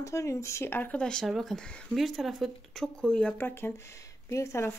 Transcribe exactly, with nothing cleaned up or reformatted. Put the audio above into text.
Antoryum çiçeği arkadaşlar bakın, bir tarafı çok koyu yaprakken bir tarafı